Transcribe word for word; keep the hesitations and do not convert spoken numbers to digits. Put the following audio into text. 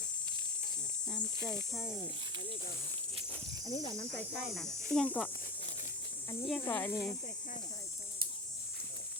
น้ำใจไข่ อันนี้เหรอน้ำใจไข่นะ เอียงเกาะ อันนี้ เอียงเกาะอันนี้ น้ำใจไข่